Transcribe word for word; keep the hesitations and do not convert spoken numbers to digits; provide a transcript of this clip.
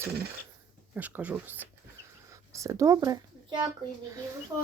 У них, я ж кажу, все, все добре. Дякую мені.